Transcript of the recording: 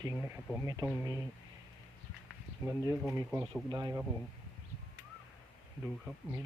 ริงนะครับผมไม่ต้องมี เงินเยอะก็มีความสุขได้ครับผม ดูครับมี